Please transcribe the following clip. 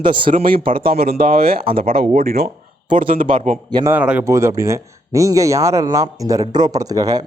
சிறுமையும் படுத்தாமல் இருந்தாவே அந்த படம் ஓடிடும். பொறுத்து வந்து பார்ப்போம் என்னதான் நடக்க போகுது அப்படின்னு. நீங்கள் யாரெல்லாம் இந்த ரெட்ரோ படத்துக்காக